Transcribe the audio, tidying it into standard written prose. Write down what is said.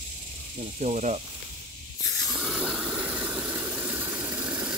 I'm gonna fill it up.